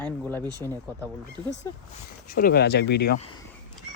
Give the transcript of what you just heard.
আইনগুলা বিষয় নিয়ে কথা বলবো, ঠিক আছে? শুরু করা যাক ভিডিও।